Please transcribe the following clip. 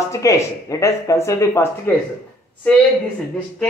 First case, let us consider the first case. Say this distance.